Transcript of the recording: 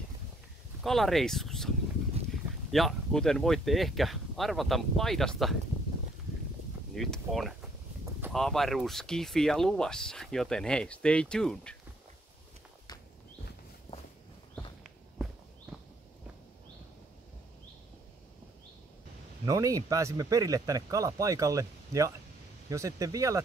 Kalareissussa. Ja kuten voitte ehkä arvata paidasta, nyt on avaruusskifiä luvassa, joten hei, stay tuned! No niin, pääsimme perille tänne kalapaikalle ja jos ette vielä